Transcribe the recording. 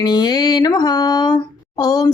નમઃ. ઓમ.